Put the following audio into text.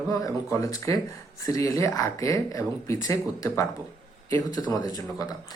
এবং কলেজকে সিরিয়ালি আগে এবং পিছে করতে পারবো। এই হচ্ছে তোমাদের জন্য কথা।